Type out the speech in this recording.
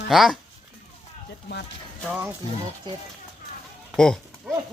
ฮะ เจ็ดมัด สอง สี่ หก เจ็ด โอ้